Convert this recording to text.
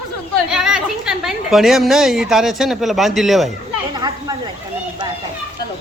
પણ એમ નહીં, એ તારે છે ને પેલા બાંધી લેવાય. એના હાથમાં જ રાખ અને બા કાંઈ.